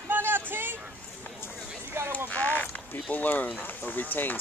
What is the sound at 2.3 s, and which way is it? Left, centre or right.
Speech, left.